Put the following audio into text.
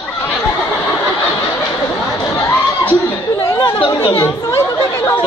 Tabi-tabi.